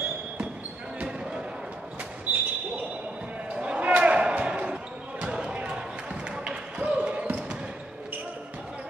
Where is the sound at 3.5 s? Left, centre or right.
Right.